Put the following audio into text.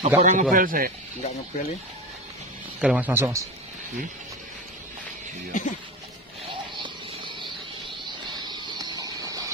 Apa orang ngebel sih? Enggak ngebel ya. Kalau Mas masuk, Mas. Iya.